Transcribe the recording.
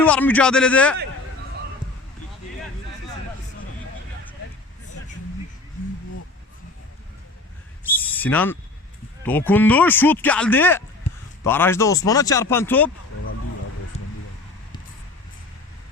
Var mücadelede. Sinan dokundu. Şut geldi. Barajda Osman'a çarpan top.